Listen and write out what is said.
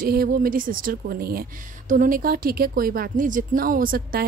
है वो मेरी सिस्टर को नहीं है। तो उन्होंने कहा ठीक है कोई बात नहीं, जितना हो सकता है।